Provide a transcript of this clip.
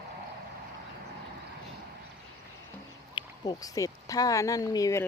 ปลูกเสร็จถ้านั่นมีเวลา